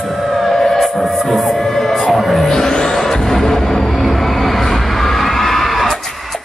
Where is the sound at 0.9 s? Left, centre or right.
Centre.